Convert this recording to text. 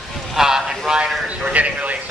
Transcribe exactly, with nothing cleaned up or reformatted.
Uh, and riders who are getting really excited.